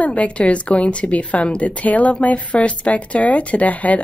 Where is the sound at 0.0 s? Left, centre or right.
Left.